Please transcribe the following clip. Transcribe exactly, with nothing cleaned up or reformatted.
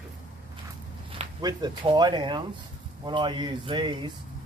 With the tie downs, when I use these,